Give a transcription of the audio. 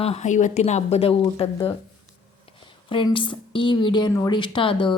ಇವತ್ತಿನ ಹಬ್ಬದ ಊಟದ್ದು. ಫ್ರೆಂಡ್ಸ್, ಈ ವಿಡಿಯೋ ನೋಡಿ ಇಷ್ಟ ಆದವರು.